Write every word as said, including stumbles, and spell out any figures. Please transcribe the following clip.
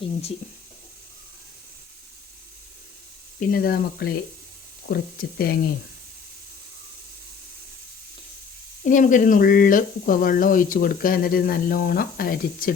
ഇഞ്ചി, പിന്നെ ഇതാ മക്കളെ കുറച്ച് തേങ്ങയും. ഇനി നമുക്കൊരു നുള്ള് വെള്ളം ഒഴിച്ച് കൊടുക്കുക. എന്നിട്ട് നല്ലോണം അരിച്ചെടുക്കുക.